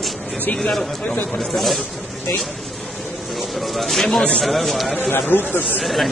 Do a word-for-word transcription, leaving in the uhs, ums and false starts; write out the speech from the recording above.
Sí, claro. Vamos por este lado. Sí. Vemos las rutas.